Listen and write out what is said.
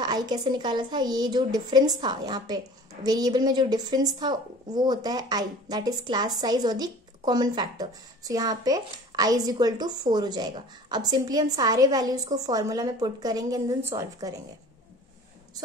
आई कैसे निकाला था, ये जो डिफरेंस था यहाँ पे वेरिएबल में जो डिफरेंस था वो होता है I, that is class size और the common factor. सो यहाँ पे I is equal to 4 हो जाएगा। अब सिंपली हम सारे वैल्यूज को फॉर्मूला में पुट करेंगे and then solve करेंगे।